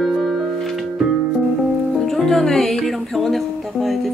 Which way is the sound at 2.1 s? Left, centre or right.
Centre.